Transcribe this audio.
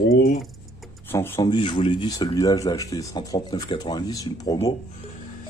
170, je vous l'ai dit, celui-là, je l'ai acheté 139,90, une promo.